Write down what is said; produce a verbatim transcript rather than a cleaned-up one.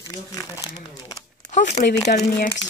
Hopefully we got an E X.